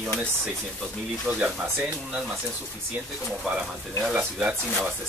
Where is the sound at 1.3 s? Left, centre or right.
Right.